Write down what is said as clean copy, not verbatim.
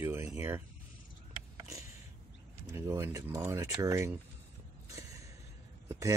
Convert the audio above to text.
Doing here. I'm going to go into monitoring. The